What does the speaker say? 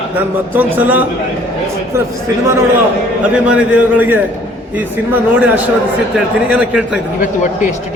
ನಾನು ಮತ್ತೊಂದು ಸಲ ಸಿನಿಮಾ ನೋಡುವ ಅಭಿಮಾನಿ ದೇವರುಗಳಿಗೆ ಈ ಸಿನಿಮಾ ನೋಡಿ ಆಶೀರ್ವಾದಿಸಿ ಅಂತ ಹೇಳ್ತೀನಿ. ಏನೋ ಕೇಳ್ತಾ ಇದ್ದೀನಿ. ಇವತ್ತು ಒಟ್ಟು ಎಷ್ಟು?